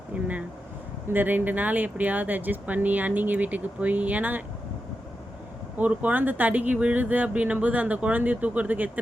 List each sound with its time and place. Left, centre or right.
0.1 s air conditioning: centre
1.1 s speech: right
5.7 s speech: right